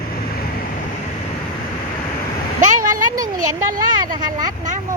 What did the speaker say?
ได้วันละ1 เหรียญดอลลาร์สหรัฐนะเมื่อ